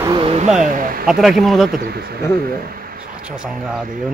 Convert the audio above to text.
まあ、働き者だったってことですよね。社長さんがで4